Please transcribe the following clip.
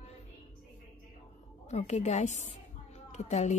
Oke guys, kita lihat.